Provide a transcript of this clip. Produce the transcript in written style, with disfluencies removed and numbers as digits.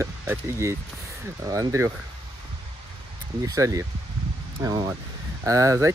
Офигеть. Андрюх, не шали. Вот. А